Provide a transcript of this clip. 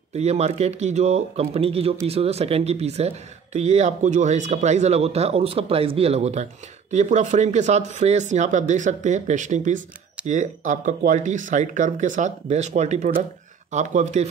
तो ये मार्केट की जो कंपनी की जो पीस होता है सेकंड की पीस है, तो ये आपको जो है इसका प्राइस अलग होता है और उसका प्राइस भी अलग होता है। तो ये पूरा फ्रेम के साथ फ्रेश यहाँ पे आप देख सकते हैं पेस्टिंग पीस, ये आपका quality side curve के साथ best quality product आपको अभी।